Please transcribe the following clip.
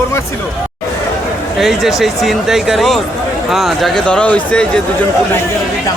এই যে সেই ছিনতাইকারী, হ্যাঁ, যাকে ধরা হয়েছে, এই যে দুজন পুলিশ।